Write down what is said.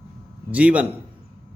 ஜீவன்.